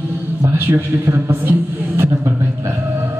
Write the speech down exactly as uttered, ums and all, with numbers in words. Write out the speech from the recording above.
Mana shu yoshga kiribmizki, tinim bilmaydilar.